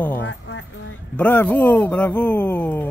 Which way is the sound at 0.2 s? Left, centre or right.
Left.